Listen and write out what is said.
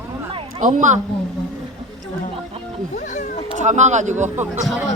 엄마. 어머, 어머. 잡아가지고. 잡아.